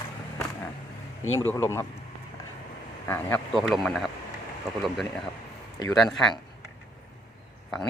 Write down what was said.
ทีนี้มาดูพัดลมครับ นี่ครับตัวพัดลมมันนะครับ ตัวพัดลมตัวนี้นะครับจะอยู่ด้านข้าง ฝั่ง